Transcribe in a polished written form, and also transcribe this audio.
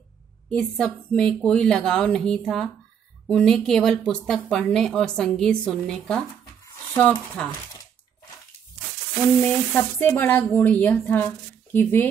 इस सब में कोई लगाव नहीं था। उन्हें केवल पुस्तक पढ़ने और संगीत सुनने का शौक था। उनमें सबसे बड़ा गुण यह था कि वे